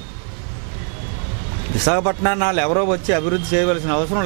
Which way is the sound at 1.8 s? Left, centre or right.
Centre.